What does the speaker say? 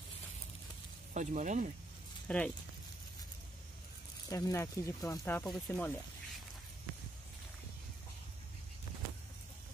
Pode molhando, mãe? Peraí. Terminar aqui de plantar pra você molhar.